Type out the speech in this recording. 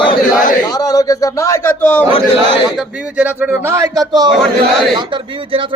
నారా లోకేష్ గారి నాయకత్వం, doctor BV Jayanath Reddy గారి నాయకత్వం, డాక్టర్ బివి జయనాథ్.